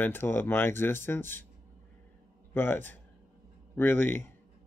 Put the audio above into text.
Of my existence, but really.